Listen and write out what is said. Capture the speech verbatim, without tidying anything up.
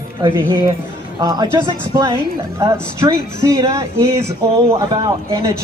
Over here. Uh, I just explained, uh, street theatre is all about energy.